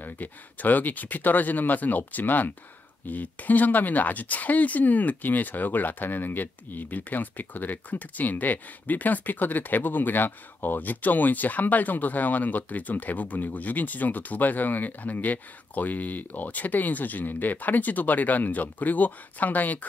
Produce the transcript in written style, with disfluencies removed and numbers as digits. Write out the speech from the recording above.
이게 저역이 깊이 떨어지는 맛은 없지만 이 텐션감 있는 아주 찰진 느낌의 저역을 나타내는 게 이 밀폐형 스피커들의 큰 특징인데, 밀폐형 스피커들이 대부분 그냥 6.5인치 한 발 정도 사용하는 것들이 좀 대부분이고 6인치 정도 두 발 사용하는 게 거의 최대인 수준인데 8인치 두 발이라는 점, 그리고 상당히